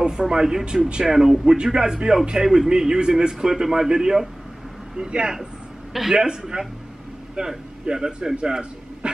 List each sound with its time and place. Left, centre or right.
0.0 s a man's voice: right
1.4 s a man's voice: centre